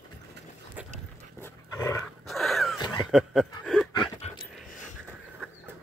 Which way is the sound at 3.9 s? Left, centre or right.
Centre.